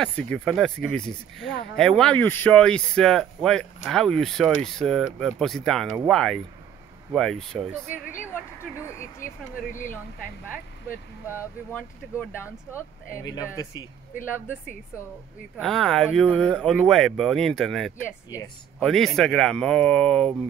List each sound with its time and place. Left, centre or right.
0.0 s speech: centre
9.2 s speech: left
13.2 s speech: centre
15.5 s speech: centre